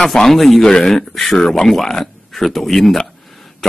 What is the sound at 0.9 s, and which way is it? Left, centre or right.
Speech, centre.